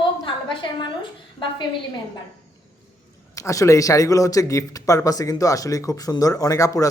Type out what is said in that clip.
হোক, ভালোবাসার মানুষ বা ফ্যামিলি মেম্বার। আসলে এই শাড়িগুলো হচ্ছে গিফট পারপাসে কিন্তু আসলেই খুব সুন্দর। অনেক আপুরা।